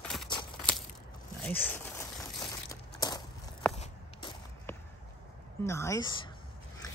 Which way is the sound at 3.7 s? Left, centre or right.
Left.